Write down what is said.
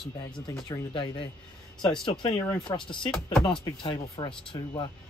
Some bags and things during the day there. So still plenty of room for us to sit, but nice big table for us to